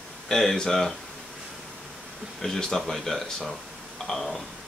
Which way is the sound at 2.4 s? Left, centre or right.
Centre.